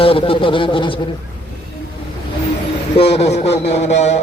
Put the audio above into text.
2015 aided school നിയമന.